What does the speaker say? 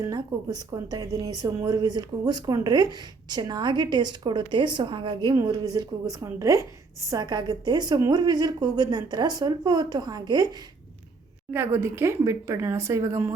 ಕೂಗಿಸ್ಕೊತಾ ಇದ್ದೀನಿ. So 3 whistle ಕೂಗಿಸ್ಕೊಂಡ್ರೆ ಚೆನ್ನಾಗಿ taste ಕೊಡುತ್ತೆ. ಸೊ ಹಾಗಾಗಿ 3 ವಿಸಿಲ್ ಕೂಗಿಸ್ಕೊಂಡ್ರೆ ಸಾಕಾಗುತ್ತೆ. ಸೊ 3 ವಿಸಿಲ್ ಕೂಗಿದ ನಂತರ ಸ್ವಲ್ಪ ಹೊತ್ತು ಹಾಗೆ ಆಗೋದಕ್ಕೆ ಬಿಟ್ಬಿಡೋಣ. ಸೊ ಇವಾಗ.